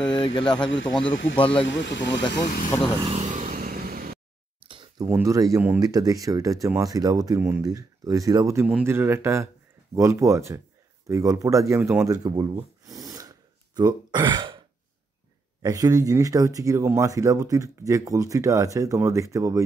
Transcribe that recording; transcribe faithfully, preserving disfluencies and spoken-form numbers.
গেলে আশা করি তোমাদেরও খুব ভালো লাগবে। তো তোমরা দেখো, সাথে থাকো। তো বন্ধুরা, এই যে মন্দিরটা দেখছো, এটা হচ্ছে মা শিলাবতীর মন্দির। তো এই শিলাবতী মন্দিরের একটা গল্প আছে, তো এই গল্পটা আজকে আমি তোমাদেরকে বলবো। তো অ্যাকচুয়ালি জিনিসটা হচ্ছে কীরকম, মা শিলাবতীর যে কলসিটা আছে তোমরা দেখতে পাবে।